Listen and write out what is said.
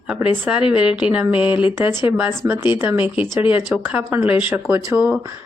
આપણે સારી વેરાયટીના મેં લીધા છે બાસમતી. તમે ખીચડિયા ચોખા પણ લઈ શકો છો.